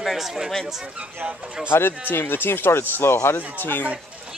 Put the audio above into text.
For the wins. How did the team started slow. How did the team